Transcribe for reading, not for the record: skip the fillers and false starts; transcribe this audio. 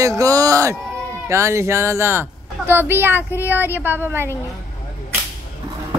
Good, क्या निशाना था। तो अभी आखिरी और ये पापा मारेंगे।